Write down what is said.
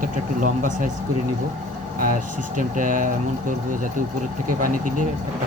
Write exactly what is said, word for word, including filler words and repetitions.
একটু লম্বা সাইজ করে নিব, আর সিস্টেমটা এমন করব যাতে উপরের থেকে পানি দিলে একটা।